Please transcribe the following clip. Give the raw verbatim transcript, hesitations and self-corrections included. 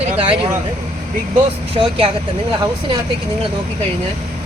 ഒരു കാര്യമുണ്ട്, big boss ഷോയ്ക്കകത്ത് നിങ്ങൾ ഹൗസിനകത്തേക്ക് നിങ്ങൾ നോക്കിക്കഴിഞ്ഞാൽ.